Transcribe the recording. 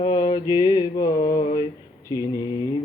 যে বয় চিনি।